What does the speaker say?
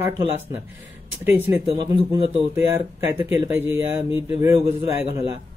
आठवला असणार, टेन्शन येतं, मग आपण झोपून जातो. तर यार काय तर केलं पाहिजे यार, मी वेळ उगाच वाया घालवला.